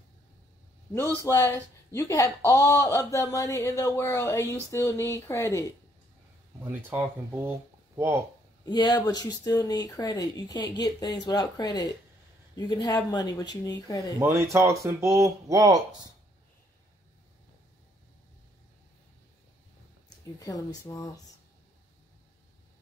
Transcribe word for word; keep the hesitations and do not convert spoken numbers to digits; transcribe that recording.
Newsflash, you can have all of the money in the world and you still need credit. Money talking, bull walk. Yeah, but you still need credit. You can't get things without credit. You can have money, but you need credit. Money talks and bull walks. You're killing me, Smalls.